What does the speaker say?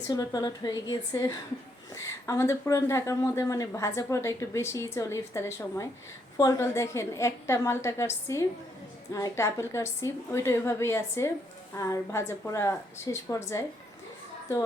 উলট পালট হয়ে গিয়েছে। আমাদের পুরান ঢাকার মধ্যে মানে ভাজা পোড়াটা একটু বেশিই চলে ইফতারের সময়। ফল টল দেখেন, একটা মালটা কাটছি, একটা আপেল কাটছি, ওইটা ওইভাবেই আছে। আর ভাজা পোড়া শেষ পর্যায়ে। তো।